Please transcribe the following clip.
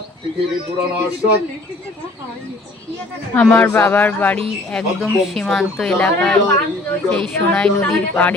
আমার বাবার বাড়ি একদম সীমান্ত এলাকায়, সেই সোনাই নদীর পাড়ে।